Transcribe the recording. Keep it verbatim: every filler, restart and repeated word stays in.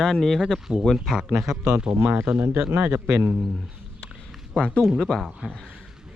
ด้านนี้เขาจะปลูกเป็นผักนะครับ ตอนผมมาตอนนั้นจะน่าจะเป็น กวางตุ้งหรือเปล่าฮะ